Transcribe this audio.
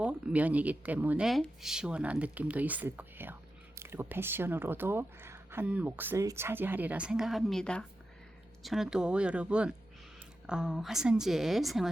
면이기 때문에 시원한 느낌도 있을 거예요. 그리고 패션으로도 한 몫을 차지하리라 생각합니다. 저는 또 여러분 화선지의 생활.